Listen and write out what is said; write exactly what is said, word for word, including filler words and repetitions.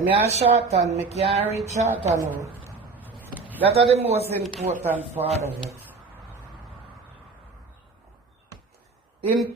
Me and short and me can't reach short now. That is the most important part of it. In